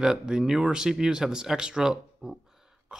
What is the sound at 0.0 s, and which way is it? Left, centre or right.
Speech, centre.